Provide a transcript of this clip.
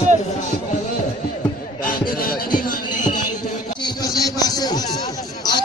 پرلے پاسے۔